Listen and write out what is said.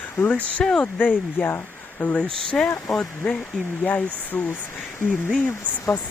Лише одне ім'я, лише одне ім'я Ісус, і ним спасає.